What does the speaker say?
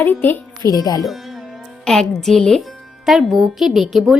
বাড়িতে ফিরে গেল। এক জেলে তার বউকে ডেকে বলল,